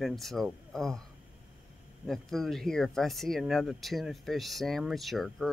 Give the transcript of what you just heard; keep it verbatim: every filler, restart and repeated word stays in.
Been so, oh, the food here. If I see another tuna fish sandwich or